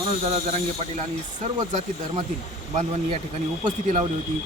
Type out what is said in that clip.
मनोजदादा जरांगे पाटील आणि सर्व जाती धर्मातील बांधवांनी या ठिकाणी उपस्थिती लावली होती.